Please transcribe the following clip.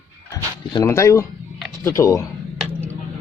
Dito naman tayo sa totoo.